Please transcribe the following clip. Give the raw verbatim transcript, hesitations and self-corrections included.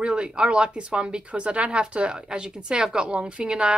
Really, I like this one because I don't have to, as you can see, I've got long fingernails.